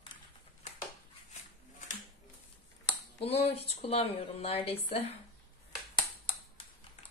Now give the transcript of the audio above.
Bunu hiç kullanmıyorum neredeyse.